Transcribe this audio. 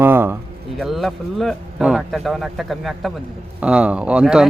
ಈಗೆಲ್ಲ full down ಆಗ್ತಾ down ಆಗ್ತಾ ಕಮ್ಮಿ ಆಗ್ತಾ ಬಂದಿದೆ. ಅಂತ.